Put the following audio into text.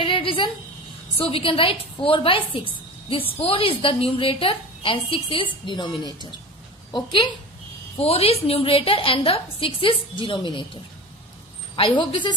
Region. So we can write 4 by 6. This 4 is the numerator and 6 is denominator. Okay, 4 is numerator and the 6 is denominator. I hope this is